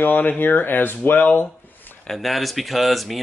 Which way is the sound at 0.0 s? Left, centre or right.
Left.